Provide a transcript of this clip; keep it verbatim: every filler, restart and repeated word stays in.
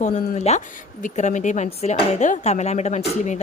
തോന്നുന്നില്ല. വിക്രമിന്റെ മനസ്സിൽ, അതായത് കമലാമ്മയുടെ മനസ്സിൽ വീണ്ടും.